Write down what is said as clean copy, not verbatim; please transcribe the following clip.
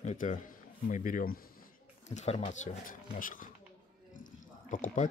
Это мы берем информацию от наших покупателей.